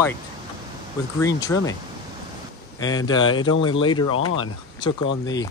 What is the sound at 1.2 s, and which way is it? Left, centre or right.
Speech, centre.